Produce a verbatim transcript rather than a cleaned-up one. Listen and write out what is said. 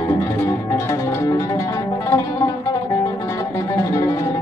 (no speech)